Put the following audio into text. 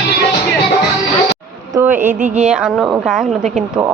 তো এদিকে গায়ে হলুদে কিন্তু।